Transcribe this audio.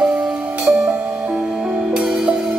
(no speech)